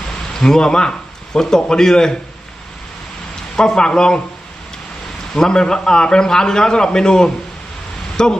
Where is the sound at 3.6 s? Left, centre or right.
Centre.